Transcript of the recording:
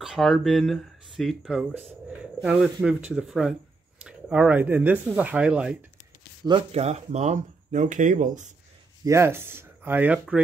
Carbon seat post. Now let's move to the front. All right, and this is a highlight. Look, Mom, no cables. Yes, I upgraded.